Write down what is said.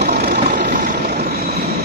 (no speech)